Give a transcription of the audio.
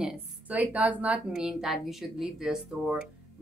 So it does not mean that you should leave the store.